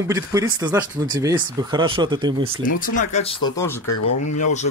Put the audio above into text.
Будет пылиться, ты знаешь, что он у тебя есть, тебе хорошо от этой мысли. Ну, цена, качество тоже, как бы, он у меня уже.